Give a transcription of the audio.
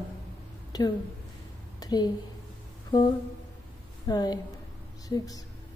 2, 3, 4, 5, 6.